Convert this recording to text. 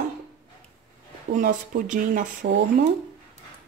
O nosso pudim na forma.